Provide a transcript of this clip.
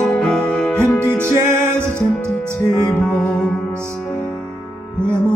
Empty chairs at empty tables. Where my